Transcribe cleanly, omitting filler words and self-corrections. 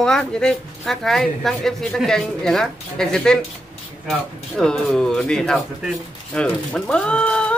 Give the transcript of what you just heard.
ครับ จะได้ทักทายตังเอฟซีตังแกงอย่างนั้น แกงเสือเต้น ครับ เออ นี่ครับ เสือเต้น เออ มันเมิ